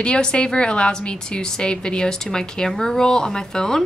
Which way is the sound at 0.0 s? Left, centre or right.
Centre.